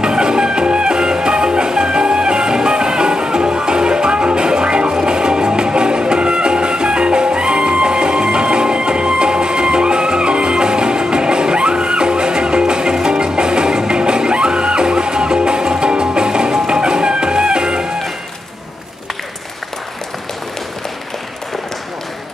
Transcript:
(no speech)